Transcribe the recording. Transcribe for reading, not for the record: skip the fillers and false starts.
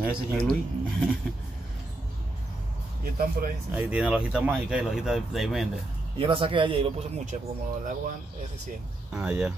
Ese señor Luis. Y están por ahí. Sí. Ahí tiene la hojita mágica y la hojita de Méndez. Yo la saqué ayer y lo puse mucha, porque como el agua es recién. Ah, ya.